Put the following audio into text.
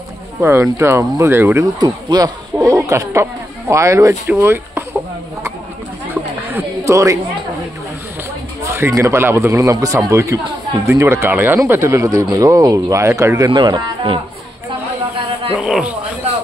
എന്റെ അമ്മ എവിടെ ഇത് തുപ്പുക. ഓ കഷ്ടം, വായിൽ വെച്ച് പോയി. സോറി. ഇങ്ങനെ പല അബദ്ധങ്ങളും നമുക്ക് സംഭവിക്കും. ഇതിനി ഇവിടെ കളയാനും പറ്റില്ലല്ലോ ദൈവമേ. ഓ വായ കഴുക തന്നെ വേണം.